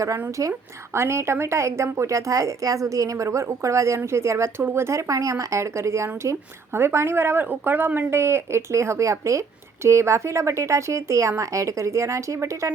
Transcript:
કરવાનું છે અને ટમેટાં એકદમ પોચા થાય ત્યાં સુધી એને બરોબર ઉકળવા દેવાનું છે. ત્યારબાદ થોડું વધારે પાણી આમાં એડ કરી દેવાનું છે. હવે પાણી બરાબર ઉકળવા માંડે એટલે હવે આપણે જે બાફેલા બટેટા છે તે આમાં એડ કરી દેવાના છે. બટેટાને.